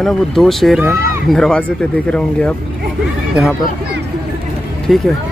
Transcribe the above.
ना वो दो शेर हैं दरवाजे पे, देख रहे होंगे आप यहाँ पर, ठीक है।